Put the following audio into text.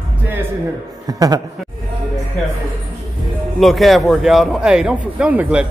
Get your ass in here. Get that calf work. Little calf work, you all. Don't, hey, don't neglect.